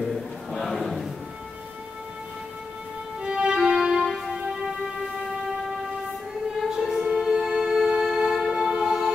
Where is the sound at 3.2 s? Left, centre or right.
Centre.